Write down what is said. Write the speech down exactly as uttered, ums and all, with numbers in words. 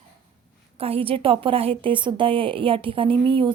काही जे टॉपर आहेत ते सुद्धा या या ठिकाणी मी यूज.